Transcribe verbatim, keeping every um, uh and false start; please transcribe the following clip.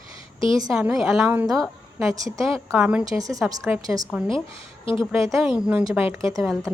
తీసాను. ఎలా ఉందో నచ్చితే కామెంట్ చేసి సబ్స్క్రైబ్ చేసుకోండి. ఇంక ఇప్పుడైతే ఇంటి నుంచి బయటకైతే వెళ్తున్నాను.